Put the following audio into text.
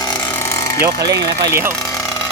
ยกคันเร่งแล้วค่อยเลี้ยว